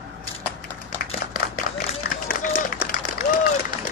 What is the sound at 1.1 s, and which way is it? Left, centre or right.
Run, left.